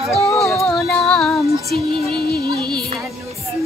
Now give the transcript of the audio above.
O namchi.